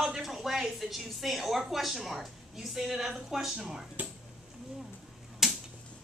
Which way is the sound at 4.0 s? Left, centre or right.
Right.